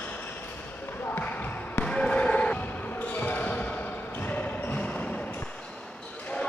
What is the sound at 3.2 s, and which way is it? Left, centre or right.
Basketball bounce, left.